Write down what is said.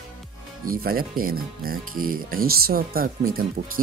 E vale a pena, né? Que a gente só tá comentando um pouquinho.